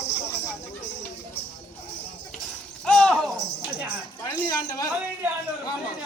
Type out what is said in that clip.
பழனி ஆண்டவர். பழனி ஆண்டவர். ஆமா.